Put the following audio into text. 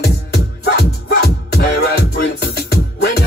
Errol Prince. When